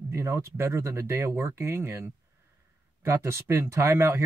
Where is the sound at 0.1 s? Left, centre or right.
Right.